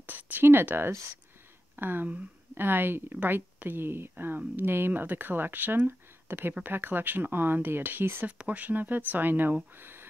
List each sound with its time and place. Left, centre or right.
0.0 s speech: right
8.3 s speech: centre